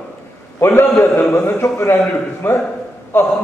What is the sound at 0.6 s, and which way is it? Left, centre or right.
A man's voice, left.